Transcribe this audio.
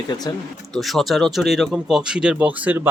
দেখেছেন। তো সচরাচর এরকম ককশিটের বক্সের।